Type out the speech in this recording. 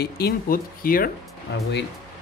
Input here, I will